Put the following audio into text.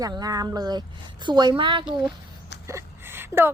อย่างงามเลย สวยมากดู ดอก